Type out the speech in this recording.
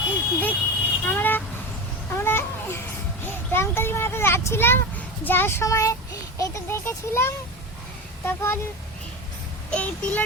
দেখ, আমরা আমরা রামকালী মাতে যাচ্ছিলাম, যাওয়ার সময় এটা দেখেছিলাম, তখন এই পিলার।